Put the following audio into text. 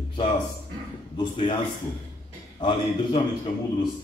Čast, dostojanstvo, ali i državnička mudrost.